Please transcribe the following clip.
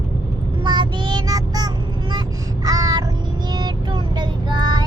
മദീനത്തൊന്ന് അറിഞ്ഞിട്ടുണ്ട്.